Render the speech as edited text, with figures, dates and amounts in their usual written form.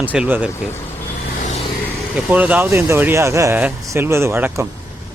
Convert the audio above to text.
செல்வதற்கு எப்பொழுதாவது இந்த வழியாக செல்வது வழக்கம்.